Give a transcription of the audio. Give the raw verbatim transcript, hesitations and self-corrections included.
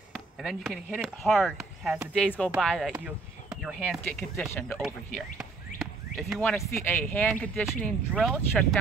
And then you can hit it hard as the days go by that you your hands get conditioned over here. If you wanna see a hand conditioning drill, check down.